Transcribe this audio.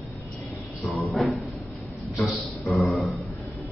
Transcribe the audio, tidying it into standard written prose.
So just.